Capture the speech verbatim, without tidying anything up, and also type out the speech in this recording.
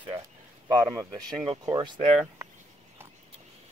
The bottom of the shingle course there.